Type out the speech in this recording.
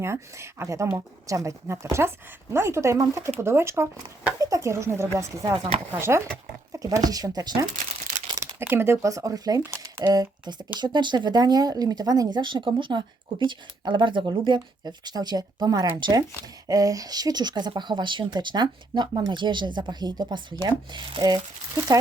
A wiadomo, trzeba mieć na to czas. No i tutaj mam takie pudełeczko i takie różne drobiazgi, zaraz Wam pokażę. Takie bardziej świąteczne. Takie mydełko z Oriflame. To jest takie świąteczne wydanie, limitowane, nie zawsze go można kupić, ale bardzo go lubię, w kształcie pomarańczy. Świeczuszka zapachowa świąteczna. No, mam nadzieję, że zapach jej dopasuje. Tutaj